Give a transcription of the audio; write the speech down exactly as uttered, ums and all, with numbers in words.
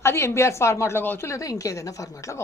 అది ఎంబీఆర్ ఫార్మాట్లో కావచ్చు లేదా ఇంకేదైనా ఫార్మాట్లో కావచ్చు.